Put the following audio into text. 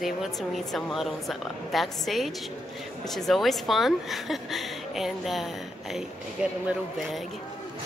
Able to meet some models backstage, which is always fun. And I got a little bag.